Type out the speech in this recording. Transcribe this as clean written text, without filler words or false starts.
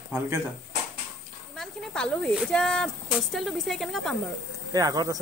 ভালকে যা। ইমানখিনি পালোহি, এতিয়া হোষ্টেলটো বিচাৰি কেনেকৈ পাম বাৰু? এই আগত আছে।